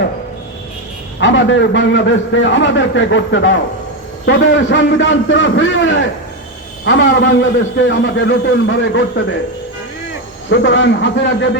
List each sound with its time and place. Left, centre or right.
1.2 s a man's voice: left
10.5 s a man's voice: left